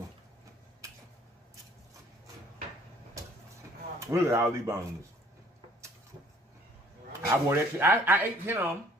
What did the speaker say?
Look at all these bones. I wore that. I ate 10 of them.